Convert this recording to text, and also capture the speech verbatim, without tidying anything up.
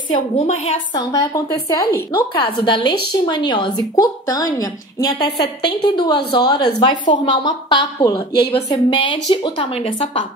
Se alguma reação vai acontecer ali. No caso da leishmaniose cutânea, em até setenta e duas horas vai formar uma pápula, e aí você mede o tamanho dessa pápula.